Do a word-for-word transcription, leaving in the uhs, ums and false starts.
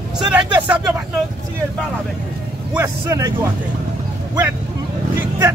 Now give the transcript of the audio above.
Se nèg Bsap yo pat nan tire bal avèk yo. Wè san nèg yo atè. Wè tèt.